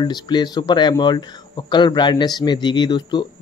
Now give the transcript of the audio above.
Display, super AMOLED और colour brightness में दी गई दोस्तों।